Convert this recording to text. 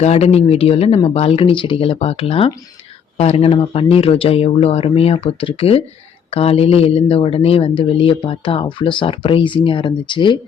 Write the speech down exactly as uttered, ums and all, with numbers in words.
Gardening வீடியோவில் நம்ம balcony செடிகளை பார்க்கலாம். பாருங்கள், நம்ம பன்னீர் ரோஜா எவ்வளோ அருமையாக பூத்திருக்கு. காலையில் எழுந்த உடனே வந்து வெளியே பார்த்தா அவ்வளோ சர்ப்ரைசிங்காக இருந்துச்சு.